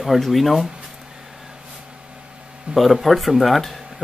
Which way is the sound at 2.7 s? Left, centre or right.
Centre.